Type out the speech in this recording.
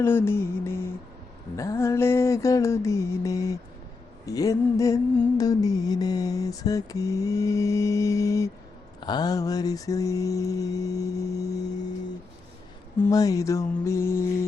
ನೀನೆ, ನಾಳೆಗಳು ನೀನೆ, ಎಂದೆಂದು ನೀನೇ ಸಖೀ, ಆವರಿಸಿ ಮೈದುಂಬಿ.